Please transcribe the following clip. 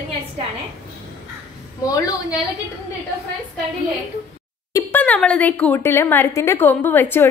വിചാരിച്ചിട്ടാണേ. മോളിൽ ഊഞ്ഞാലൊക്കെ ഇട്ടിട്ടുണ്ട് കേട്ടോ ഫ്രണ്ട്സ്, കണ്ടില്ലേ? ഇപ്പൊ നമ്മളിതേ കൂട്ടില് മരത്തിന്റെ കൊമ്പ് വെച്ച്.